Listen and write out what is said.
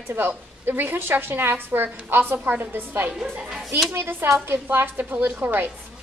To vote. The Reconstruction Acts were also part of this fight. These made the South give blacks their political rights.